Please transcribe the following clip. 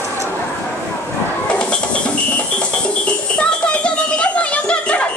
さあ、会場の皆さん、よかったら。